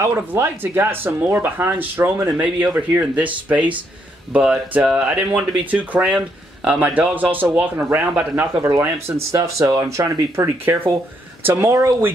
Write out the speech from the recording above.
I would have liked to got some more behind Strowman and maybe over here in this space, but I didn't want it to be too crammed. My dog's also walking around about to knock over lamps and stuff, so I'm trying to be pretty careful. Tomorrow we